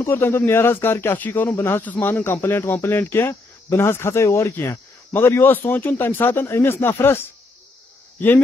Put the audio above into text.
کوٚر، تٔمۍ دوٚپ، نیر حظ کر کیٛاہ چھُے کرُن، بہٕ نہ حظ چھُس مانان کمپلینٹ ومپلینٹ کینٛہہ، بہٕ نہ حظ کھسے اور کینٛہہ۔ مگر یہِ اوس سونٛچُن تَمہِ ساتہٕ أمِس نفرس، ییٚمہِ۔